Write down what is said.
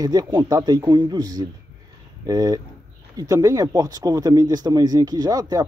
Perder contato aí com o induzido. E também é porta-escova também desse tamanhozinho aqui, já até a